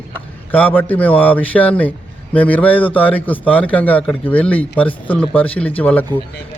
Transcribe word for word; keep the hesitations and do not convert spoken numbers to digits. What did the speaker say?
కాబట్టి మేము ఆ విషయాన్ని మేము ఇరవై ఐదో తారీఖు స్థానికంగా అక్కడికి వెళ్ళి పరిస్థితులను పరిశీలించి వాళ్లకు.